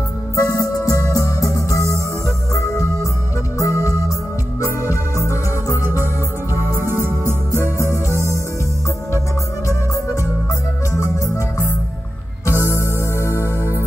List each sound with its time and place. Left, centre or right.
0.4 s music: left
4.6 s music: right
6.5 s music: right
10.9 s music: left